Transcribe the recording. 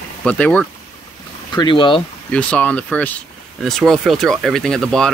But they work pretty well. You saw on the first, in the swirl filter, everything at the bottom.